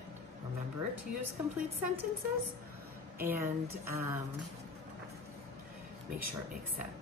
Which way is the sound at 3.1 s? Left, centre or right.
Centre.